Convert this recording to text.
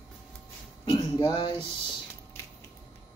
Guys.